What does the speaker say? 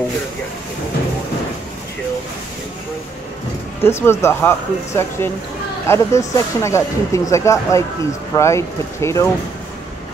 This was the hot food section. Out of this section, I got two things. I got like these fried potato.